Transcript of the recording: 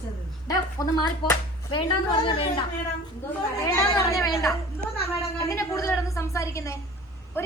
ഡാ, ഒന്ന് മാറിപ്പോ. വേണ്ടാന്ന് പറഞ്ഞാ വേണ്ട, വേണ്ടാന്ന് പറഞ്ഞാ വേണ്ട. എന്തിനാ കൂടുതൽ കിടന്ന് സംസാരിക്കുന്നേ? ഒരു